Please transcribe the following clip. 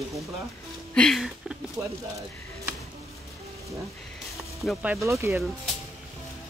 Comprar de qualidade, né? Meu pai é blogueiro.